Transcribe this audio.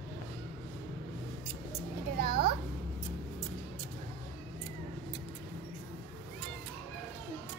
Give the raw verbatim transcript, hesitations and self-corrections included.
इधर आओ।